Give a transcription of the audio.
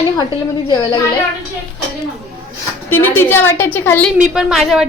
आणि हॉटेलमध्ये जेवायला गेले. तिने तिच्या वाट्याची खाल्ली, मी पण माझ्या.